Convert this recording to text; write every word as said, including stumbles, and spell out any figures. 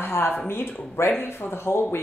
I have meat ready for the whole week.